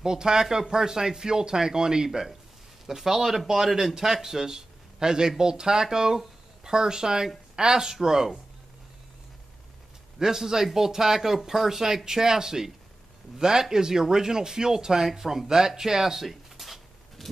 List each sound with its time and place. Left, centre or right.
0.0 s speech: right
10.1 s speech: centre
16.3 s a sound: centre